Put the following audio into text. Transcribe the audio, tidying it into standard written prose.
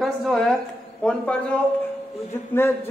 जो है उन पर जो जितने।